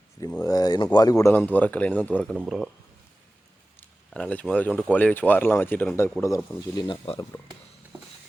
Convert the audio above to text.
சரி, இன்னும் கோழி கூடலாம் திறக்கலை, தான் திறக்கணும் ப்ரோ. அதனால் சும்மா வச்சு கொண்டு கோழியை வச்சு வாரெல்லாம் வச்சுட்டு ரெண்டாவது கூட திறப்போம்னு சொல்லி நான் வரேன் ப்ரோ.